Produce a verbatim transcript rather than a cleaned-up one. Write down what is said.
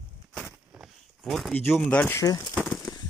Вот идем дальше.